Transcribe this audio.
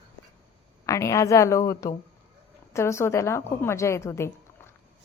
आणि आज आलो होतो. तर सो त्याला खूप मजा येत होती.